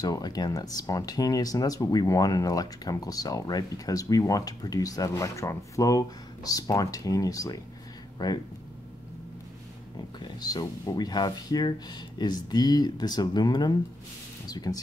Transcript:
So again, that's spontaneous, and that's what we want in an electrochemical cell, right? Because we want to produce that electron flow spontaneously, right? Okay, so what we have here is this aluminum, as we can see.